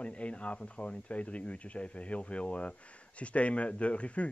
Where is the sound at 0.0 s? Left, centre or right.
Left.